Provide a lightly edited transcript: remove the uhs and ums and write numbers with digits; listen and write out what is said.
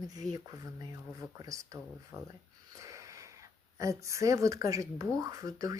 Віку вони його використовували. Це, от кажуть, Бог в